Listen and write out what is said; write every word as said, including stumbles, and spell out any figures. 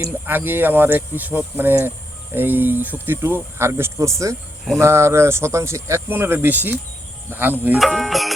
আগে আমার এক কৃষক মানে এই শক্তি টু হারভেস্ট করছে, ওনার শতাংশে এক মনের বেশি ধান হয়েছে।